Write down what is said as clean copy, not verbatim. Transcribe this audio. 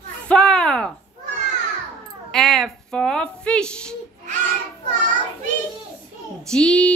F. F for fish. G.